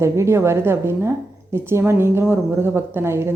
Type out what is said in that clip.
இந்த வீடியோ வருது அப்படின்னா நிச்சயமாக நீங்களும் ஒரு முருக பக்தனாக இருந்து.